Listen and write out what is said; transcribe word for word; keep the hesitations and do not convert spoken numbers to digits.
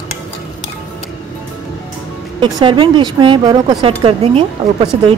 एक serving dish में बड़ों को सेट कर देंगे और ऊपर से दही।